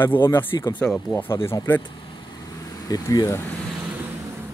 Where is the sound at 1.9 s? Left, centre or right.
Left.